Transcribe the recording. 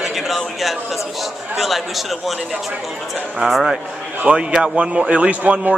Give it all we got because we feel like we should have won in that triple overtime. All right. Well, you got one more, at least one more.